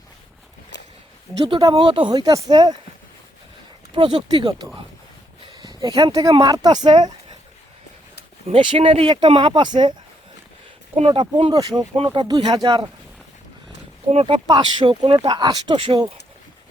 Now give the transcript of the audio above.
যুদ্ধটা মূলত হইতাছে প্রযুক্তিগত। এখান থেকে মারতাছে, মেশিনারি একটা মাপ আছে, কোনোটা 1500, কোনোটা 2000, কোনোটা 500, কোনোটা 800।